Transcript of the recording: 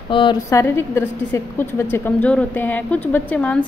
और शारीरिक दृष्टि से कुछ बच्चे कमज़ोर होते हैं, कुछ बच्चे मानसिक।